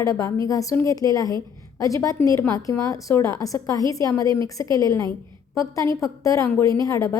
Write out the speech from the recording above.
डबा मी घासून घेतलेला आहे. अजिबात निरमा किंवा सोडा असं काहीच यामध्ये मिक्स केलेलं नाही, फक्त आणि फक्त रांगोळीने हा डबा.